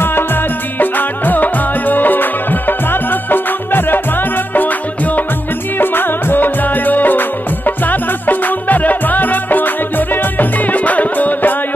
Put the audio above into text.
बालाजी आडो आयो। सात समुंदर पार पहुंच गयो अंजनी माँ को जायो। सात समुंदर पार पहुंच गयो रे अंजनी माँ को जायो।